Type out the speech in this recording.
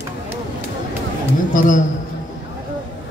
Ayan, para.